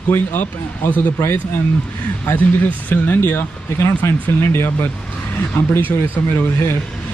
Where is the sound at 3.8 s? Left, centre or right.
Left.